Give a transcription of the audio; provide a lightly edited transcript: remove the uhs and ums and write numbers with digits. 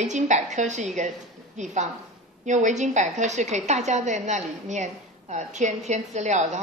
维基百科是一个地方，因为维基百科是可以大家在那里面填资料，然后。